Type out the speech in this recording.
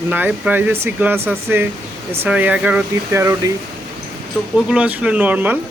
নাই, privacy glass আছে, এছাড়া 11D 13D, তো ওগুলো আসলে নর্মাল।